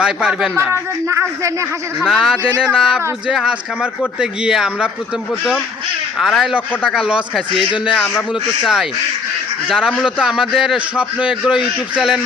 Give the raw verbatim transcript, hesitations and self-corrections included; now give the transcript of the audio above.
ভাই, পারবেন না। না জেনে হাঁসের খামার না জেনে না বুঝে হাঁস খামার করতে গিয়ে আমরা প্রথম প্রথম আড়াই লক্ষ টাকা লস খাইছি। এই জন্য আমরা মূলত চাই, যারা মূলত আমাদের স্বপ্ন agro YouTube channel.